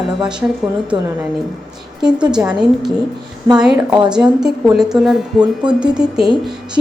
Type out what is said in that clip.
ভালোবাসার কোনো তুলনা নেই। কিন্তু জানেন কি, মায়ের অজান্তে কোলে তোলার ভুল পদ্ধতিতেই।